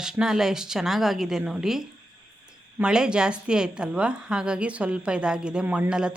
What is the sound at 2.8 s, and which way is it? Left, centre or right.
A woman's voice, centre.